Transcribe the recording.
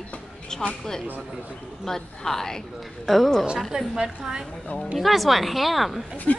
Chocolate mud pie. Oh. Chocolate mud pie? You guys went ham.